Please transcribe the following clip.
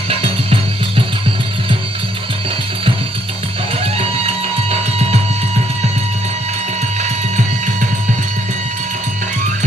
(no speech)